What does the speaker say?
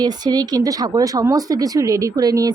সেরেই কিন্তু ঠাকুরের সমস্ত কিছু রেডি করে নিয়েছি।